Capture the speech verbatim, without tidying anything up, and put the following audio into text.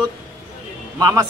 मामा.